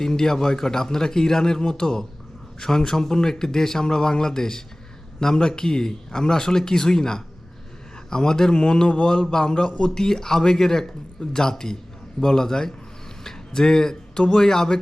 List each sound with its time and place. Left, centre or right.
0.0 s a man's voice: centre
13.2 s a sound: left
14.3 s a man's voice: left